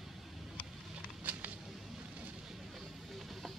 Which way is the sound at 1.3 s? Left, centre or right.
Right.